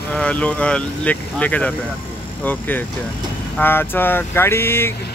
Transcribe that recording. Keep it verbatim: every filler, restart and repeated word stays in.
लो, ले, लेके जाते हैं। ओके ओके अच्छा, गाड़ी।